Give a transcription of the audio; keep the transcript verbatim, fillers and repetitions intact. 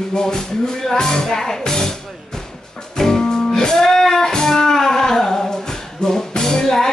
Gonna do it like that. Yeah, gonna do it like.